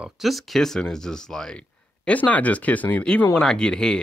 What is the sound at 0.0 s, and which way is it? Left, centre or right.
Speech, centre.